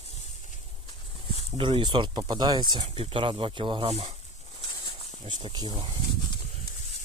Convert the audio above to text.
Другий сорт попадається, 1,5-2 кг. Ось такий.